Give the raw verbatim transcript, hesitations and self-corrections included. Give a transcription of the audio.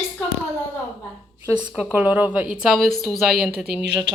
Wszystko kolorowe. Wszystko kolorowe i cały stół zajęty tymi rzeczami.